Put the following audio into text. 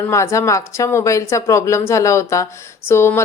माझा मागच्या मोबाईलचा प्रॉब्लेम झाला होता, सो.